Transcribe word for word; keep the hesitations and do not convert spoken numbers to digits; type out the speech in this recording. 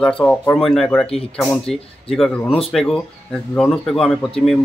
পদাৰ্থ অকৰ্মণ্য এগৰাকী শিক্ষামন্ত্ৰী, যিগৰাকী ৰণোজ পেগু, ৰণোজ পেগু আমি প্ৰতি।